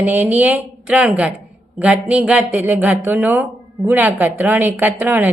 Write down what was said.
અને એની એ ત્રણ ઘાત, ઘાતની ઘાત એટલે ઘાતોનો ગુણાકાર, ત્રણ એકા ત્રણ.